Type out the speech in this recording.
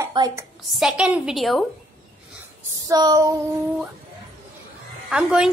Like second video. So I'm going